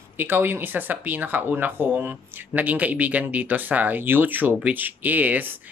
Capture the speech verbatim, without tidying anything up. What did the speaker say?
Ikaw yung isa sa pinakauna kong naging kaibigan dito sa YouTube, which is